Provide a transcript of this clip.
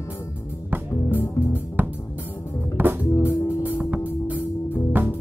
(no speech)